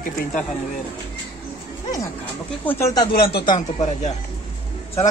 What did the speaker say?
Que pintar esa nevera. Ven acá, ¿por qué concha está durando tanto para allá?